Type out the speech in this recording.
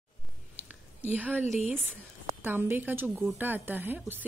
यह लेस तांबे का जो गोटा आता है उससे।